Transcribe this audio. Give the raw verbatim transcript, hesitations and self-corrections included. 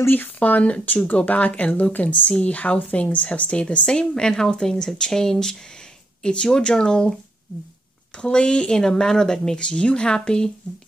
Really fun to go back and look and see how things have stayed the same and how things have changed. It's your journal. Play in a manner that makes you happy.